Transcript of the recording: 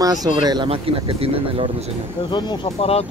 Más sobre la máquina que tiene en el horno, señor. Son unos aparatos.